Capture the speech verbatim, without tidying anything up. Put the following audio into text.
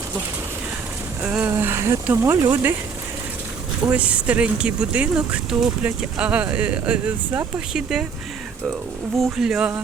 Е, Тому люди ось старенький будинок топлять, а е, е, запах іде е, вугля.